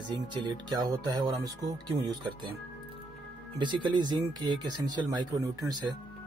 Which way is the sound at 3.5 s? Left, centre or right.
Centre.